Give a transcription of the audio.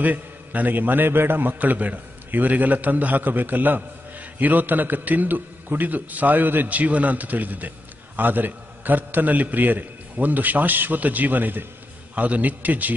ನನಗೆ ಮನೆ ಬೇಡ, ಮಕ್ಕಳು ಬೇಡ, ಇವರಿಗೆಲ್ಲ ತಂದು ಹಾಕಬೇಕಲ್ಲ, ಇರೋ ತನಕ ತಿಂದು ಕುಡಿದು ಸಾಯೋದೇ ಜೀವನ ಅಂತ ತಿಳಿದಿದ್ದೆ. ಆದರೆ ಕರ್ತನಲ್ಲಿ ಪ್ರಿಯರೇ, ಒಂದು ಶಾಶ್ವತ ಜೀವನ ಇದೆ, ಅದು ನಿತ್ಯ ಜೀವನ.